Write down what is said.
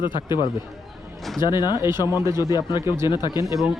থাকতে পারবে। জানি না এই সম্বন্ধে যদি আপনারা কেউ জেনে থাকেন এবং